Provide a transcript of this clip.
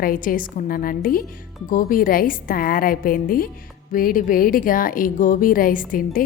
Fry చేసుకున్నానండి. Gobi rice తయారైపోయింది. వేడి వేడిగా ఈ గోబీ రైస్ తింటే.